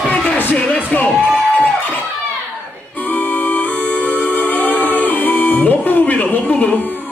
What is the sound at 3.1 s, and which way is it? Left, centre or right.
Music, left.